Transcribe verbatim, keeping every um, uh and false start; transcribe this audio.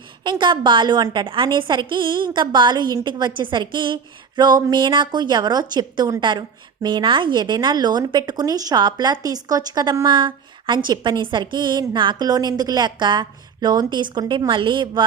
ఇంకా బాలు అంటాడు. అనేసరికి ఇంకా బాలు ఇంటికి వచ్చేసరికి రో మీనాకు ఎవరో చెప్తూ ఉంటారు, మీనా ఏదైనా లోన్ పెట్టుకుని షాప్లా తీసుకోవచ్చు కదమ్మా అని చెప్పనేసరికి, నాకు లోన్ ఎందుకు లేక, లోన్ తీసుకుంటే మళ్ళీ.